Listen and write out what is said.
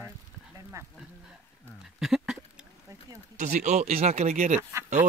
Does he? Oh, he's not going to get it. Oh.